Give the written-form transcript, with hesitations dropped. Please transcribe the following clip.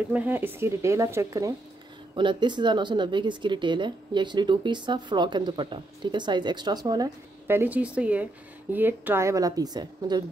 में है। इसकी रिटेल आप चेक करें, 29,990 की इसकी रिटेल है। ये एक्चुअली 2 पीस था, फ्रॉक एंड दुपट्टा, ठीक है। Size extra small है। पहली चीज़ तो ये ट्राई वाला पीस है, मतलब।